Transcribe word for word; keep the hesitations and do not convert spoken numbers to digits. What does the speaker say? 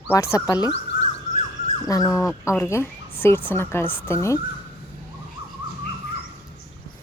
ವಾಟ್ಸಪ್ಪಲ್ಲಿ ನಾನು ಅವ್ರಿಗೆ ಸೀಡ್ಸನ್ನು ಕಳಿಸ್ತೀನಿ.